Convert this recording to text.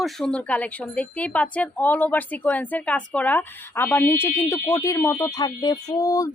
সুন্দর কালেকশন দেখতেই পাচ্ছেন, অল ওভার সিকোয়েন্সের কাজ করা, আবার নিচে কিন্তু কোটির মতো থাকবে, ফুল।